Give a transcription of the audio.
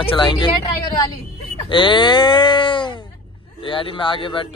चलाएंगे। ड्राइवर वाली। ए तैयारी में आगे बैठ।